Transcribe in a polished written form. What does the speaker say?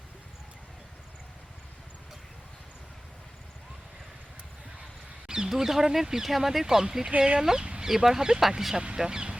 দু ধরনের পিঠে আমাদের কমপ্লিট হয়ে গেল। এবার হবে পাটিসাপটা।